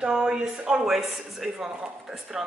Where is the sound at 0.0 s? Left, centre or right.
Right.